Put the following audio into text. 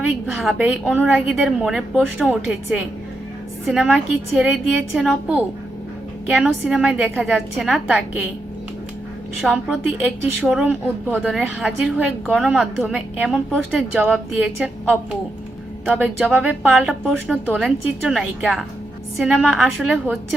স্বাভাবিকভাবেই অনুরাগীদের মনে প্রশ্ন উঠেছে, সিনেমা কি ছেড়ে দিয়েছেন অপু? কেন সিনেমায় দেখা যাচ্ছে না তাকে? সম্প্রতি একটি শোরুম উদ্বোধনে হাজির হয়ে গণমাধ্যমে এমন প্রশ্নের জবাব দিয়েছেন অপু। তবে জবাবে পাল্টা প্রশ্ন তোলেন চিত্রনায়িকা, সিনেমা আসলে হচ্ছে।